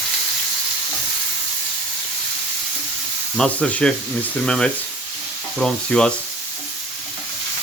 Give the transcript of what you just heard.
Master Chef Mr. Mehmet from Sivas.